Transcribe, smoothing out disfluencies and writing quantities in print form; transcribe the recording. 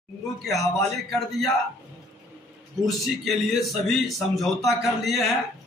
गुंडों के हवाले कर दिया। कुर्सी के लिए सभी समझौता कर लिए हैं।